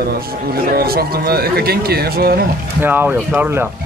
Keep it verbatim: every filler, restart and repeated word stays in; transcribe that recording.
Þú hlýtur að vera sáttur með ykkar gengi eins og það er núna. Já, já, klárlega.